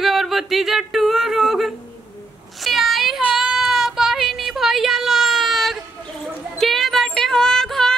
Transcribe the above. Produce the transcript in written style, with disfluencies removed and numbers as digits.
हमर भतीजा टूअर हो गइल। आई हो बहिनी भैया लोग के बाटे हो घर।